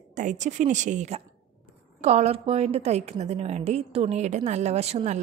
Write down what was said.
തയ്ച്ച് ഫിനിഷ് ചെയ്യുക. Collar point തയ്ക്കുന്നതിന് വേണ്ടി തുണിയുടെ നല്ല വശവും നല്ല